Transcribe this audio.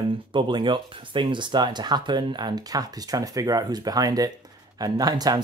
Bubbling up, things are starting to happen, and Cap is trying to figure out who's behind it. And 9 times